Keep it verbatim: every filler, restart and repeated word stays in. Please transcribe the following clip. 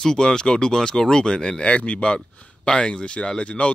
Super underscore duper underscore Ruben and ask me about things and shit. I let you know.